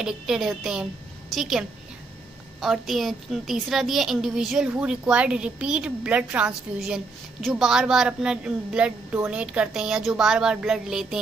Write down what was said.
Addicted होते हैं, ठीक है। और तीसरा दिया individual who required repeat blood transfusion, जो बार बार अपना ब्लड डोनेट करते हैं या जो बार बार ब्लड लेते हैं।